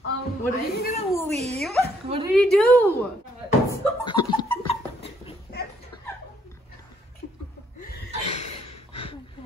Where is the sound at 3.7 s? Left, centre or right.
Centre.